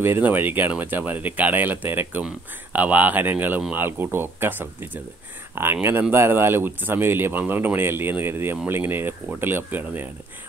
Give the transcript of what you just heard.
വരുന്ന വഴിക്കാണ് മച്ചാൻ കടയിലെ തിരക്കും ആ വാഹനങ്ങളും ആൾക്കൂട്ടവും ഒക്കെ ശ്രദ്ധിച്ചത്. അങ്ങനെ എന്തായിരുന്നാലും ഉച്ച സമയമില്ലേ, 12 മണിയല്ലേ എന്ന് കരുതി നമ്മളിങ്ങനെ ഹോട്ടൽ തപ്പി കിടന്നതാണ്.